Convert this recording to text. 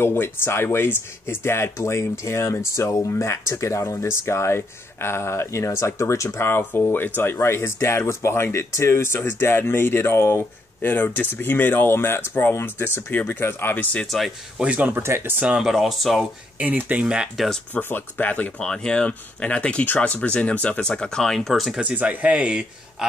Went sideways, his dad blamed him, and so Matt took it out on this guy. You know, it's like the rich and powerful. It's like, right, his dad was behind it too, so his dad made it all, you know, disappear. He made all of Matt's problems disappear because obviously it's like, well, he's going to protect the son, but also anything Matt does reflects badly upon him. And I think he tries to present himself as like a kind person because he's like, hey,